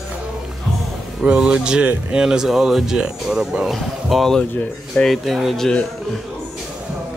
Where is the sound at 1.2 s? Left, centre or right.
Centre.